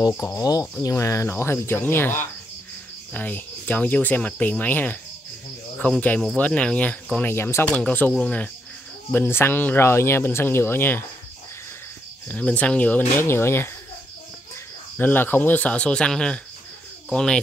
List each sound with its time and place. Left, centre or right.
0.4 s speech: left
0.8 s speech: left; by 8.5 s centre
9.1 s speech: left
12.3 s speech: centre
13.2 s speech: left
15.0 s speech: left